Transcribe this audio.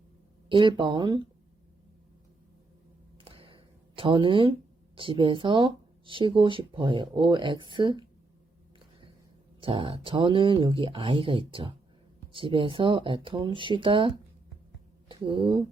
1번. 저는 집에서 쉬고 싶어요. OX. 자, 저는 여기 I가 있죠. 집에서 at home 쉬다 to.